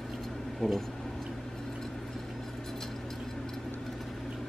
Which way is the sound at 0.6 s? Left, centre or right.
Centre.